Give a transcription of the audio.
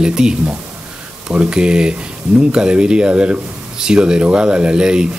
Porque nunca debería haber sido derogada la ley.